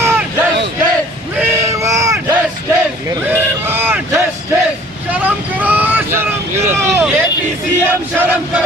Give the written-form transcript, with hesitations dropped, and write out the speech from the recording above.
Justice! We want justice! We want justice! शर्म करो, शर्म करो। AP CM शर्म करो।